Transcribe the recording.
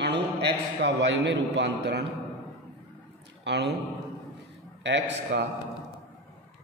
अणु X का Y में रूपांतरण, अणु X का।